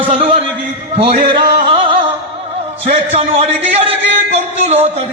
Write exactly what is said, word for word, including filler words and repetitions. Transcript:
అడిగి పోయేరా, స్వేచ్ఛను అడిగి అడిగి గొంతులో తడి.